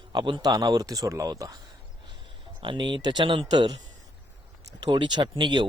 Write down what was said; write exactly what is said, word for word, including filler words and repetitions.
आपण तानावरती सोडला होता. आणि त्याच्यानंतर थोडी छाटणी घेऊन.